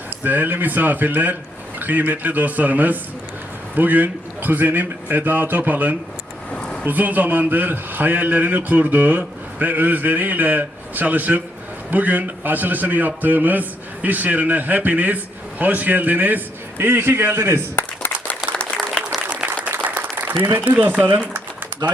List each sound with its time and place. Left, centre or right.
0.1 s a man's voice: right
6.5 s a sound: centre
6.8 s a man's voice: right
16.7 s a man's voice: right
17.7 s a sound: left
18.5 s applause: centre
19.4 s applause: centre
20.7 s a man's voice: right